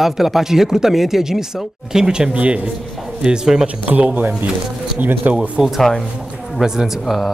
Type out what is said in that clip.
Pela parte de recrutamento e admissão. The Cambridge MBA is very much a global MBA, even though we're full-time residents.